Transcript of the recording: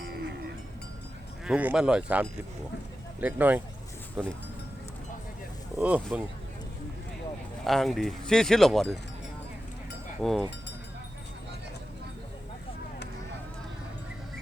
สูงประมาณ130บวกเล็กน้อยตัวนี้ เออเบิ่ง อ้างดี40แล้วบ่ดิ อืม